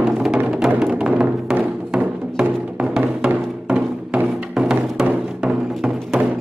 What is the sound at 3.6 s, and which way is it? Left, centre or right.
Music, centre.